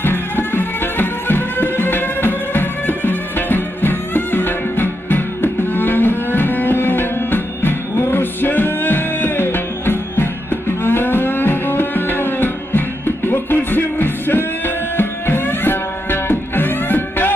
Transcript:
وكل شيء الرشاي.